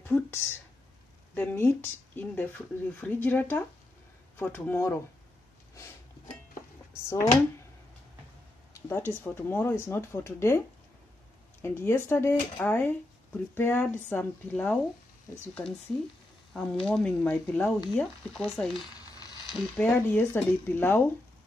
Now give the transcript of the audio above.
Put the meat in the refrigerator for tomorrow. So that is for tomorrow, it's not for today. And yesterday I prepared some pilau. As you can see, I'm warming my pilau here because I prepared yesterday pilau.